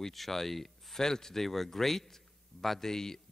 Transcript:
Which I felt they were great, but they